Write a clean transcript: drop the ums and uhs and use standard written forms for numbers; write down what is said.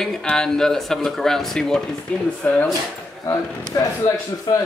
And let's have a look around, see what is in the sale. Fair selection of furniture.